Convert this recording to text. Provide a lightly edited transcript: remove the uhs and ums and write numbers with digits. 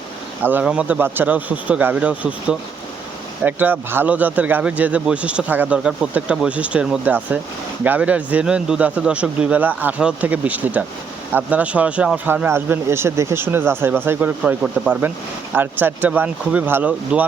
আল্লাহর রহমতে বাচ্চারাও সুস্থ, গাভীরাও সুস্থ। একটা ভালো জাতের গাভীর যে যে বৈশিষ্ট্য থাকা দরকার প্রত্যেকটা বৈশিষ্ট্য এর মধ্যে আছে। গাভীটার জেনুইন দুধ আছে দর্শক দুই বেলা 18 থেকে 20 লিটার। আপনারা সরাসরি আমার ফার্মে আসবেন, এসে দেখে শুনে যাচাই বাছাই করে ক্রয় করতে পারবেন। আর চারটা বান খুবই ভালো, দোয়ান।